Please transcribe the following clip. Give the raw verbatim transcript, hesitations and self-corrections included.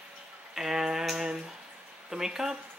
And the makeup.